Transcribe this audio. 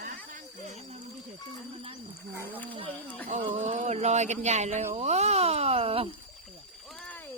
โอ้โหลอยกันใหญ่เลย โอ้